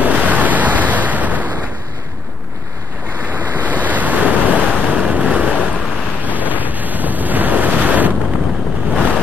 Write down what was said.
(no speech)